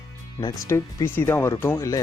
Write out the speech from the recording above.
Next PC தான் வரட்டும் இல்லை.